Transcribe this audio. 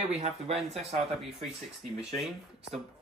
Here we have the Renz SRW360 machine. It's the